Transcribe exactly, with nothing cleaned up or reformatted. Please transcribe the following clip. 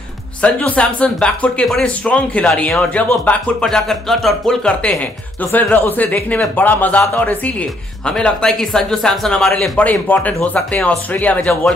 Sanju Samson back foot के बड़े strong खिलाड़ी हैं और जब वो बैकफुट पर जाकर कट और पुल करते हैं तो फिर उसे देखने में बड़ा मजा आता है और इसीलिए हमें लगता है कि संजू सैमसन हमारे लिए बड़े इंपॉर्टेंट हो सकते हैं ऑस्ट्रेलिया में जब वर्ल्ड।